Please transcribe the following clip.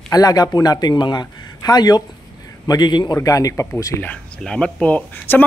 Alaga po nating mga hayop, magiging organic pa po sila. Salamat po. Sa mga